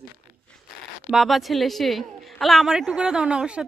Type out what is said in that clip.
বাবা ছেলে সেই। আলা আমার একটু করে দাও না ওর সাথে।